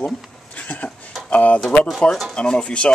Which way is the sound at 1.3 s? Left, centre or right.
Left.